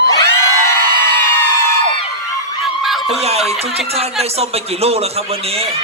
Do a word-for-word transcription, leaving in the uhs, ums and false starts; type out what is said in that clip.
ผู้ใหญ่ทุกทุกๆท่านได้ส้มไปกี่ลูกแล้วครับวันนี้